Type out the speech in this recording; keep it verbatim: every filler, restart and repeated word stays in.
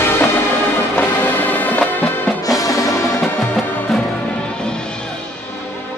(no speech)